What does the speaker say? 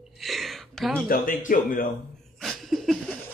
Probably. He thought they killed me though.